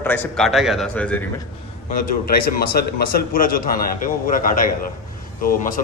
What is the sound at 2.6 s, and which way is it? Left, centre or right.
A man's voice, left.